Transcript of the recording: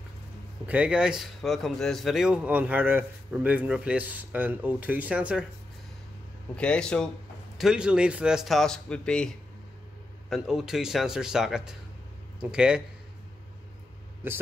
Okay guys, welcome to this video on how to remove and replace an O2 sensor. Okay, so tools you'll need for this task would be an O2 sensor socket. Okay, the